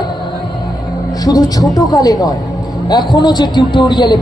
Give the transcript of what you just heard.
শুধু ছোটকালে নয়, এখনো যে টিউটোরিয়ালে।